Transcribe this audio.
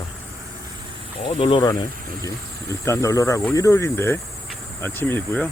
널널하네, 여기. 일단 널널하고 일요일인데 아침이고요.